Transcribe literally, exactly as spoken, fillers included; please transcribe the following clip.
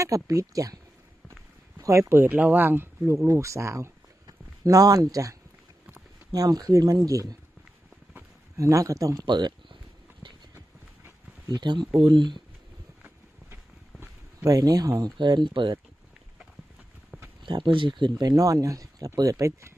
ก็ปิดจ้ะ คอยเปิดระหว่างลูกลูกสาว นอนจ้ะ ยามคืนมันเย็น นะก็ต้องเปิด ที่ทำอุ่น ไว้ในห้องเพิ่นเปิด ถ้าเพิ่นสิขึ้นไปนอนเนี่ยก็เปิดไป